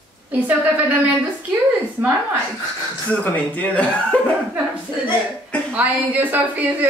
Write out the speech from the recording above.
Isso é o café da manhã dos Kiwis, Marmite. Precisa comer inteira? Não precisa. Ai, eu só fiz.